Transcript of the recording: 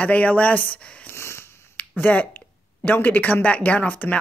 Have ALS that don't get to come back down off the mountain.